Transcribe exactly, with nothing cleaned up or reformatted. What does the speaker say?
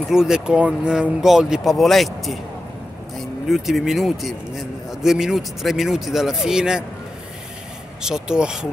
Conclude con un gol di Pavoletti negli ultimi minuti, a due minuti, tre minuti dalla fine, sotto un